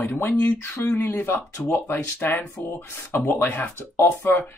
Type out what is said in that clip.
And when you truly live up to what they stand for and what they have to offer,